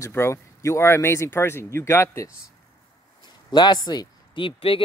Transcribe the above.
Bro. You are an amazing person. You got this. Lastly, the biggest